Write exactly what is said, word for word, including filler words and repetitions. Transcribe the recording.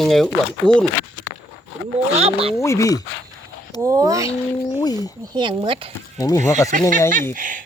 ไงอ้วนอุ้น โอ้ยพี่ โอ้ย อุ้ย แห้งหมด ยังมีหัวกระสุนยังไงอีก